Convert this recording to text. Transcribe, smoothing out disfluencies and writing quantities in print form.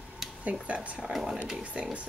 I think that's how I want to do things.